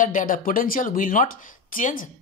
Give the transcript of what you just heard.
That the potential will not change.